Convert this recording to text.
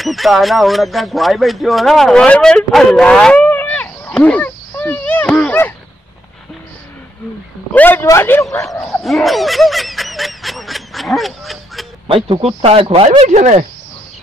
کتا نا، ہن اگاں کھوائی بیٹھے ہو نا۔ کھوائی بیٹھے۔ اللہ۔ او جوانی۔ میں تو کتا کھوائی بیٹھے نے۔